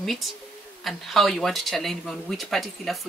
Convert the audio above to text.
Meat and how you want to challenge me on which particular food.